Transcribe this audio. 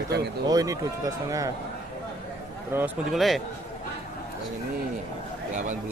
Itu. Oh, ini 2,5 juta. Terus pundi mulai? Yang ini 18.